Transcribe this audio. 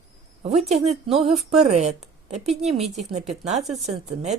Витягніть ноги вперед та підніміть їх на 15 см.